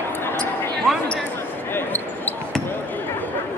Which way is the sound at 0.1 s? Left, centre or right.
Left.